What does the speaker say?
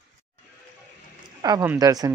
अब हम दर्शन।